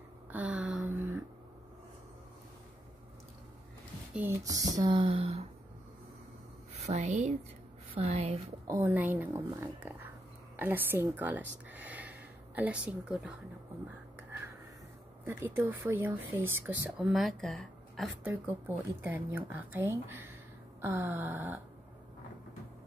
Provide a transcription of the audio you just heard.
It's 5:09 ng umaga. Alas 5, alas 5 na ako ng umaga. At ito po yung face ko sa umaga after ko po i-done yung aking